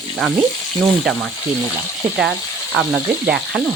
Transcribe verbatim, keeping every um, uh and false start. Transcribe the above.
আমি নুনটা মাখিয়ে নিলাম, সেটা আর আপনাদের দেখানো।